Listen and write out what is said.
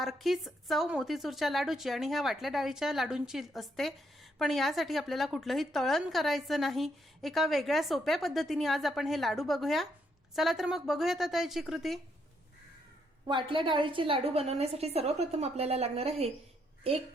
सारखीच चव मोतीचूरच्या लाडूची आणि ह्या वाटल्या डाळीच्या लाडूंची असते, पण यासाठी आपल्याला कुठलंही तळण करायचं नाही. एका वेगळ्या सोप्या पद्धतीने आज आपण हे लाडू बघूया. चला तर मग बघूयात आता याची कृती. वाटल्या डाळीचे लाडू बनवण्यासाठी सर्वप्रथम आपल्याला लागणार आहे एक